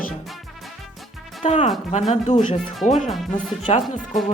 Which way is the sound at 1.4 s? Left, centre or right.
Left.